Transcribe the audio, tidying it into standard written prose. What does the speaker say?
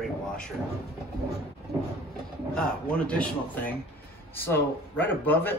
Washer. One additional thing. So right above it,